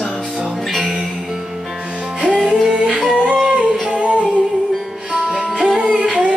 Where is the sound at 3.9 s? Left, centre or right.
Right.